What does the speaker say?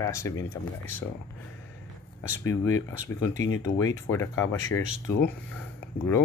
Passive income, guys. So as we continue to wait for the Kavashares to grow.